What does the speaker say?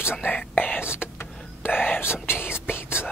Person that asked to have some cheese pizza.